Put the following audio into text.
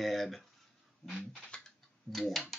Warm.